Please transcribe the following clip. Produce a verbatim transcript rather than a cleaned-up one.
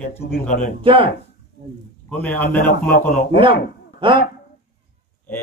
Tubi nkalon ye. Tiɲɛ. Komi an mɛnna kuma kɔnɔ. Naam. Han.